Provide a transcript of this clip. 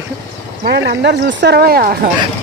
మన అందరు చూస్తారు భయ్యా.